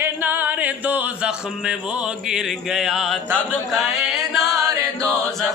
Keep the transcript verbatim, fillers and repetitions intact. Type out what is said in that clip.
नारे दोज़ख में वो गिर गया, तबकाए नारे दोज़ख।